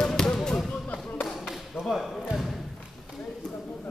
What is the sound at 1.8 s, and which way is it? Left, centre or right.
Basketball bounce, centre.